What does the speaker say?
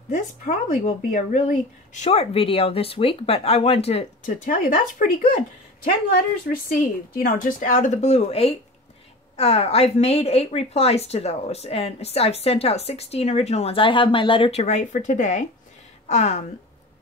This probably will be a really short video this week, but I wanted to tell you that's pretty good. 10 letters received, you know, just out of the blue. 8. I've made 8 replies to those, and I've sent out 16 original ones. I have my letter to write for today.